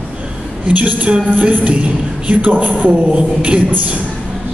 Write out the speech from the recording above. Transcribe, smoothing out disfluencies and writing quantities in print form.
You just turned 50, you've got 4 kids.